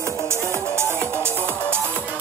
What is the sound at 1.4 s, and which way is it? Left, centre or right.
Music, left.